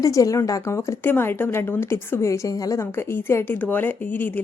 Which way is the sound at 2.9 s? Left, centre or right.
Left.